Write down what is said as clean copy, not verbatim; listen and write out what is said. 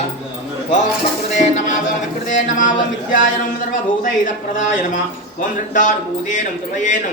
ఓం ప్రకృతే నమః. ఓం వికృతే నమః. ఓం విద్యాయ నమః. సర్వభూతైతప్రదాయ నమః. ఓం వృద్ధానుభూతే నమః. సర్వయే నమః.